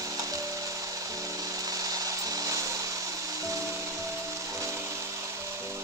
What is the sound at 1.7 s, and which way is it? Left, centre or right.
Tools, right.